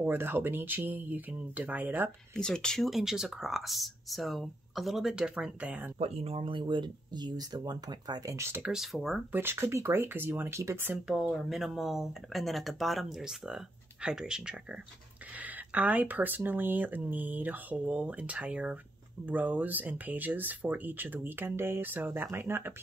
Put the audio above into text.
Or the Hobonichi, you can divide it up. These are 2 inches across, so a little bit different than what you normally would use the 1.5 inch stickers for, which could be great because you want to keep it simple or minimal. And then at the bottom, there's the hydration tracker. I personally need whole entire rows and pages for each of the weekend days, so that might not appeal.